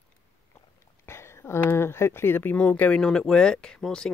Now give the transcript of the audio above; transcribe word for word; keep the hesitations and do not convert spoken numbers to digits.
Uh, hopefully there'll be more going on at work, more things.